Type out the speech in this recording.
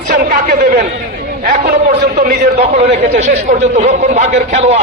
কাকে দেবেন, এখনো পর্যন্ত নিজের দখলে রেখেছে। শেষ পর্যন্ত রক্ষণ ভাগের খেলোয়াড়।